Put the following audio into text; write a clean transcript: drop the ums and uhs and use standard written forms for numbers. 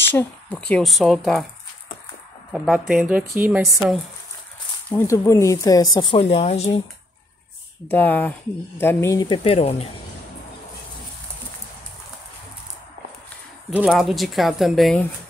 Porque o sol tá batendo aqui, mas são muito bonita essa folhagem da mini peperômia. Do lado de cá também.